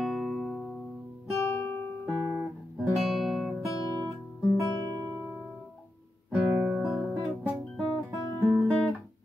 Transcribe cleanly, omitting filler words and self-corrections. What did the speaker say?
(no speech)